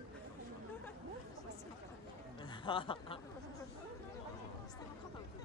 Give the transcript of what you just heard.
美味しかったね。下の肩を。